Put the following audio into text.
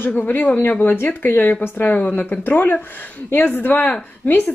Уже говорила, у меня была детка, я ее поставила на контроле. Я за 2 месяца